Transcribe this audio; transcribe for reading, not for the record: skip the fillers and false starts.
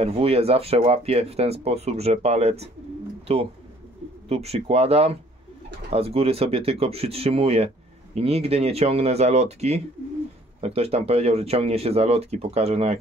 Denerwuję, zawsze łapię w ten sposób, że palec tu przykładam, a z góry sobie tylko przytrzymuję i nigdy nie ciągnę zalotki. Tak ktoś tam powiedział, że ciągnie się zalotki, pokażę na